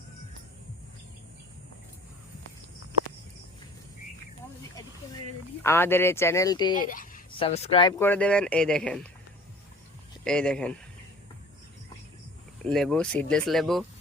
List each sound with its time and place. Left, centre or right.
5.6 s speech: centre
6.7 s speech: left; by 9.0 s centre
10.2 s speech: centre
12.6 s speech: centre